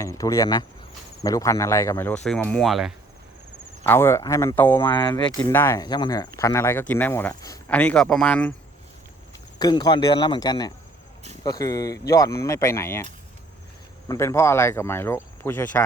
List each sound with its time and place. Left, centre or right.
0.0 s speech: centre
3.8 s speech: centre
9.6 s speech: centre
14.1 s speech: centre